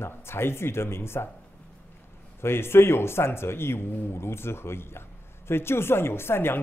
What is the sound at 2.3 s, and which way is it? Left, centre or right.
Speech, left.